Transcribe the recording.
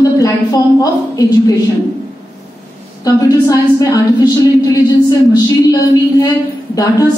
The platform of education. Computer science में artificial intelligence है, machine learning है, data.